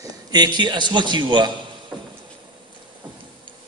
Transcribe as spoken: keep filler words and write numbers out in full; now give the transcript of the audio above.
ئێکی ئەسوەکی وە.